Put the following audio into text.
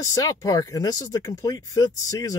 South Park, and this is the complete 5th season.